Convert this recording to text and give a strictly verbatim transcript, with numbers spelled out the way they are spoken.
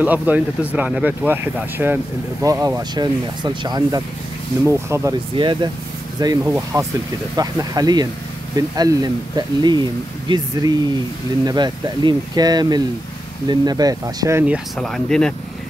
الأفضل انت تزرع نبات واحد عشان الإضاءة وعشان ما يحصلش عندك نمو خضري زيادة زي ما هو حاصل كده. فإحنا حاليا بنقلم تقليم جذري للنبات، تقليم كامل للنبات عشان يحصل عندنا.